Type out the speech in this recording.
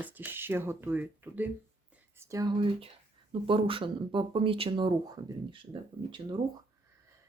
Ще готують туди, стягують. Ну, порушено, помічено рух, вірніше, да, помічено рух.